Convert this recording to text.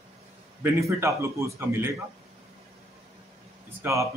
Benefit आप लोग को उसका मिलेगा। इसका आप।